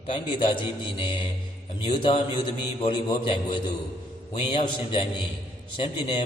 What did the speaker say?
တိုင်းဒေသကြီးပြည်နယ်အမျိုးသားအမျိုးသမီးဘော်လီဘောပြိုင်ပွဲသို့ဝင်ရောက်ယှဉ်ပြိုင်မည့်ရှမ်းပြည်နယ်။